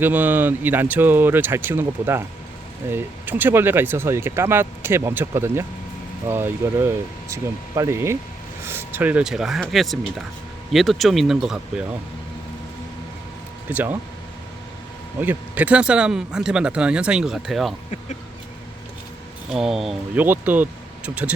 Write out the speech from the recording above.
지금은 이 난초를 잘 키우는 것보다 총채벌레가 있어서 이렇게 까맣게 멈췄거든요. 이거를 지금 빨리 처리를 제가 하겠습니다. 얘도 좀 있는 것 같고요. 그죠? 이게 베트남 사람한테만 나타나는 현상인 것 같아요. 요것도 좀 전체.